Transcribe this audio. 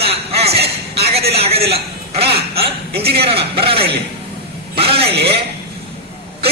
ಛೆ, ಆಗೋದಿಲ್ಲ, ಆಗೋದಿಲ್ಲ. ಅಣ್ಣ, ಇಂಜಿನಿಯರ್ ಅಣ್ಣ, ಬರೋಣ ಇಲ್ಲಿ, ಬರೋಣ ಇಲ್ಲಿ.